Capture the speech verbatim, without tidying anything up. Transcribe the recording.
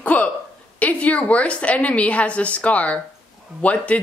Quote, if your worst enemy has a scar, what did